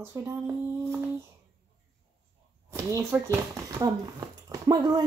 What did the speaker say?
For Donnie. Yeah, frick you. Michael.